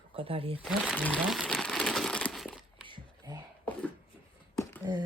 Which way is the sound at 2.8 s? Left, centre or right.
Centre.